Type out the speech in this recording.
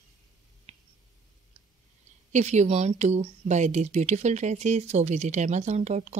If you want to buy these beautiful dresses, so visit amazon.com.